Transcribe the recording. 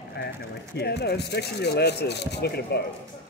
I have no idea. Yeah, no, inspection you're allowed to look at a boat.